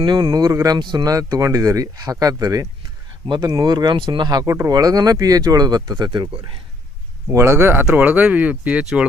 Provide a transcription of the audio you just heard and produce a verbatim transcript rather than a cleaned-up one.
ನೀವು ನೂರು ಗ್ರಾಮ್ ಸುಣ್ಣ ತೊಗೊಂಡಿದ್ದೀರಿ, ಹಾಕತ್ತೀರಿ. ಮತ್ತು ನೂರು ಗ್ರಾಮ್ ಸುಣ್ಣ ಹಾಕೊಟ್ರೆ ಒಳಗನ ಪಿ ಎಚ್ ಒಳಗೆ ಬರ್ತದೆ ತಿಳ್ಕೊರಿ. ಒಳಗೆ ಅದ್ರ ಒಳಗೆ ಪಿ ಎಚ್ ಏಳು.